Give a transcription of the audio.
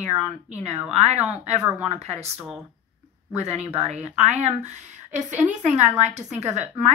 Here on, you know, I don't ever want a pedestal with anybody. I am, if anything, I like to think of it, my